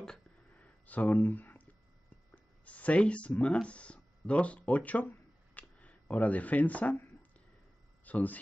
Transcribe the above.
Son 6 más 2, 8. Ahora defensa. Son